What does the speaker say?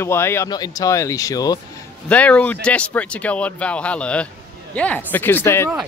Away, I'm not entirely sure. They're all desperate to go on Valhalla. Yes, because they're